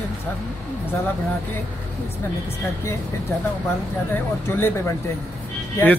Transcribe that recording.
सब मसाला बना के इसमें मिक्स करके फिर ज़्यादा उबाल ज़्यादा है और चूल्हे पे बनते हैं। ये।